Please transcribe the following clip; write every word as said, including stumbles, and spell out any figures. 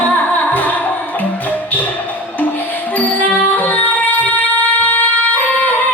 ลา